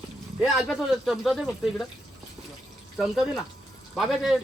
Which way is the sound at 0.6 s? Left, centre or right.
Centre.